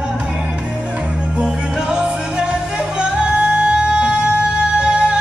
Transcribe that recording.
僕のすべては。